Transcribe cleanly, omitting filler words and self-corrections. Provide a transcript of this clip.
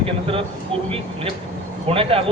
Cancer पूर्वी म्हणजे होण्याच्या अगोदर.